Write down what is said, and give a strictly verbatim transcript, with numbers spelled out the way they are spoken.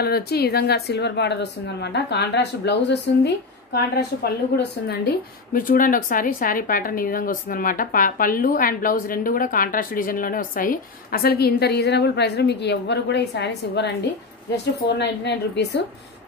Colour వచ్చి ఈ విధంగా సిల్వర్ బార్డర్ వస్తుంది అనమాట. కాంట్రాస్ట్ బ్లౌజ్ వస్తుంది, కాంట్రాస్ట్ పళ్ళు కూడా వస్తుందండి. మీరు చూడండి ఒకసారి శారీ ప్యాటర్న్ ఈ విధంగా వస్తుంది అనమాట. పళ్ళు అండ్ బ్లౌజ్ రెండు కూడా కాంట్రాస్ట్ డిజైన్ లోనే వస్తాయి. అసలుకి ఇంత రీజనబుల్ ప్రైస్ లో మీకు ఎవ్వరు కూడా ఈ శారీస్ ఇవ్వరండి. Just four ninety nine rupees.